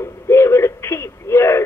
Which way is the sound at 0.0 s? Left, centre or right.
Left.